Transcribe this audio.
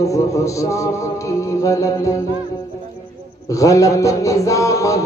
सुबह शाम की गलत गलत निजाम।